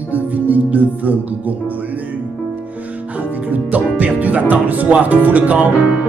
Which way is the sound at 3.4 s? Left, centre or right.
Right.